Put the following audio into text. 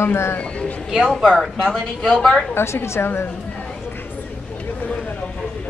Film that. Gilbert, Melanie Gilbert. I wish I could show them.